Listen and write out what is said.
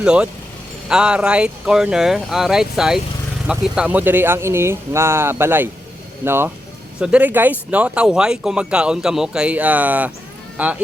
Sulod, right corner, right side, makita mo diri ang ini nga balay, no? So diri guys, no, tawhay kung magkaon kamo kay.